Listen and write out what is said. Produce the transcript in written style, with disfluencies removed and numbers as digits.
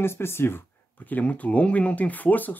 Inexpressivo, porque ele é muito longo e não tem força.